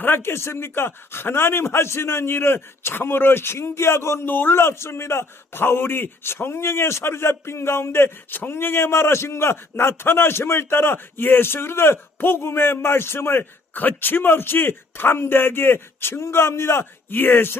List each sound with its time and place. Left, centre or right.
0.0 s speech: left
4.3 s a man's voice: left
13.7 s a man's voice: left